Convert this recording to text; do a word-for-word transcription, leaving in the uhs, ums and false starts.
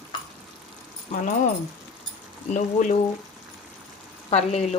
మనం నువ్వులు, పల్లీలు.